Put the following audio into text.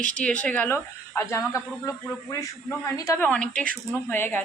বৃষ্টি এসে গেল, আর জামা কাপড়গুলো পুরোপুরি শুকনো হয়নি, তবে অনেকটাই শুকনো হয়ে গেছে।